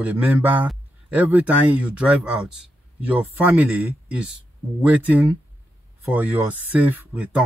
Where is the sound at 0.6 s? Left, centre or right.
Centre.